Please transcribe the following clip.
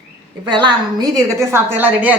இப்போ எல்லாம் மீதி இருக்கிறதையும் சாப்பிட்டு எல்லாம் ரெடியாக.